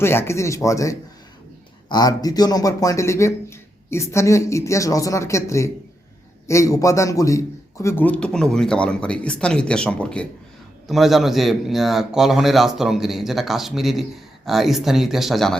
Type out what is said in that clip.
একই জিনিস পাওয়া যায়। আর দ্বিতীয় নম্বর পয়েন্টে লিখবে, স্থানীয় ইতিহাস রচনার ক্ষেত্রে এই উপাদানগুলি খুবই গুরুত্বপূর্ণ ভূমিকা পালন করে। স্থানীয় ইতিহাস সম্পর্কে তোমরা জানো যে কলহনের রাজতরঙ্গিনী, যেটা কাশ্মীরের স্থানীয় ইতিহাসটা জানা।